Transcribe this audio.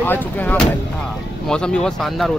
आ चुके हैं यहाँ पे। मौसम भी बहुत शानदार हो।